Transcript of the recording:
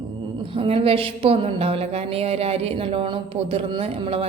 അങ്ങനെ വിശപ്പൊന്നും ഉണ്ടാവില്ല. കാരണം ഈ ഒരു അരി നല്ലോണം പൊതിർന്ന് നമ്മളെ.